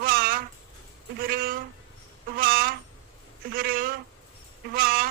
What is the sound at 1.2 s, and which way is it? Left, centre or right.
Speech, right.